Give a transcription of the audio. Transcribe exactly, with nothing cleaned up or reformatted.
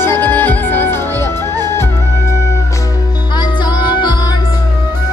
Kita nyanyi sama-sama yuk. Ancol Lovers.